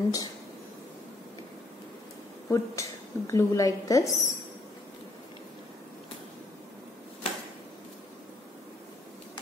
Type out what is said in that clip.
Put glue like this.